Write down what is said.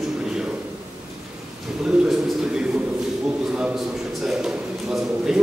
Кар'єру. І коли хтось містив його футболку з написом, що це власне.